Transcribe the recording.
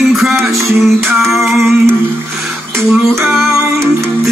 Crashing down all around.